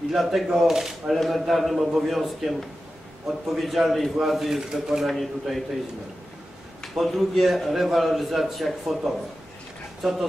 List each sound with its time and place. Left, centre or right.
0.1 s a man's voice: centre
5.0 s a man's voice: centre
6.8 s a man's voice: centre